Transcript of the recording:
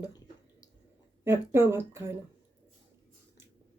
একটাও ভাত খায় না।